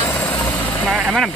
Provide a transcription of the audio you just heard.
Madam.